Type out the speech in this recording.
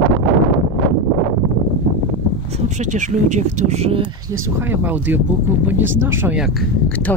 Są przecież ludzie, którzy nie słuchają audiobooków, bo nie znoszą, jak ktoś